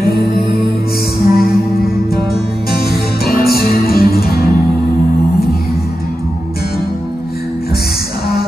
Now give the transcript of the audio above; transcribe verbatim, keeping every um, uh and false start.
Watching me.